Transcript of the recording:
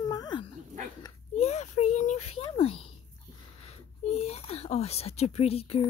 Mom. Yeah, for your new family. Yeah. Oh, such a pretty girl.